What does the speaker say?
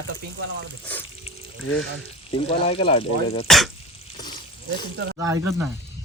Pink वाला आहे का लाट याच्यात? ऐकत नाही.